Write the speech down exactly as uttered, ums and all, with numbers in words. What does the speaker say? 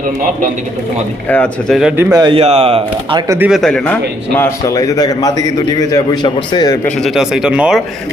নর, ডান দিকেরটা হচ্ছে মাদি। আচ্ছা আচ্ছা, এটা ডিম ইয়া আরেকটা দিবে তাইলে না? মাশাআল্লাহ, এই যে দেখেন মাদি কিন্তু ডিমে যায় বৈশা পড়ছে। এর পেশে যেটা আছে এটা নর।